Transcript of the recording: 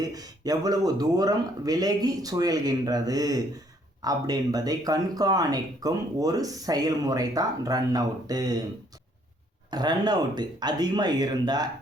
எவ்வளவு தூரம் விலகி சுழல்கின்றது அப்படின்பதை கண்காணிக்கும் ஒரு செயல்முறை தான் run out. Run out அதிகமாக இருந்தால்.